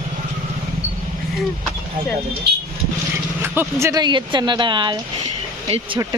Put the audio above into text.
चल। खोज रही है चना दाल। ये छोटे।